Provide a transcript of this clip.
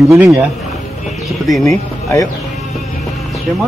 Guling ya, seperti ini. Ayo.